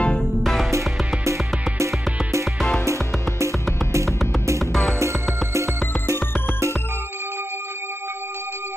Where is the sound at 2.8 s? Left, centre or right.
Right.